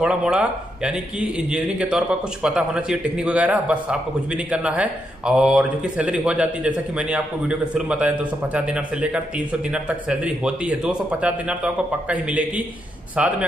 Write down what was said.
थोड़ा मोड़ा यानी कि इंजीनियरिंग के तौर पर कुछ पता होना चाहिए, टेक्निक वगैरह, बस आपको कुछ भी नहीं करना है। और जो कि सैलरी हो जाती है, जैसा कि मैंने आपको वीडियो के शुरू में बताया, 250 दिनार से लेकर 300 दिनार तक सैलरी होती है। 250 दिनार तो आपको पक्का ही मिलेगी। साथ में।